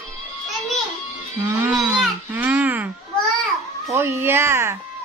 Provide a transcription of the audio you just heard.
Oh iya.